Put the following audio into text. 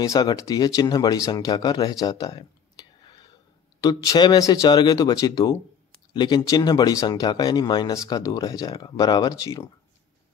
हमेशा घटती है, चिन्ह बड़ी संख्या का रह जाता है। तो 6 में से 4 गए तो बचे 2, लेकिन चिन्ह बड़ी संख्या का यानी माइनस का 2 रह जाएगा, बराबर 0।